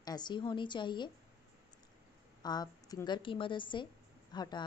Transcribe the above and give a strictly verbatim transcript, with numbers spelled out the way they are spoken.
ऐसी होनी चाहिए। आप फिंगर की मदद से हटा।